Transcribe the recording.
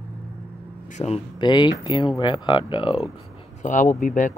Some bacon wrap hot dogs. So I will be back.